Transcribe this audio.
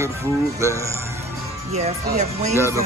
Good food there. Yes, we have wings. Got the